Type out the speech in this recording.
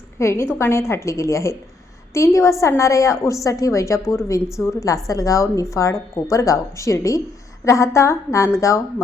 खेळणी दुकाने थाटली गेली आहेत. 3 दिवस चालणाऱ्या या उर्ससाठी वैजापूर, विंचूर, लासलगाव, निफाड, कोपरगाव, शिर्डी, राहता, नांदगाव.